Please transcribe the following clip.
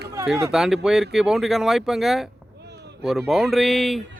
Field தாண்டி போயிருக்கு. பவுண்டரிக்கான வாய்ப்புங்க. ஒரு பவுண்டரி.